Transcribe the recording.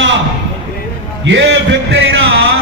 ఏ వ్యక్తి అయినా.